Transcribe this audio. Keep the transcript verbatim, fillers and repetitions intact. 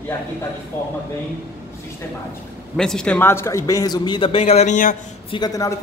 E aqui está de forma bem sistemática. Bem sistemática e bem resumida. Bem, galerinha, fica antenado.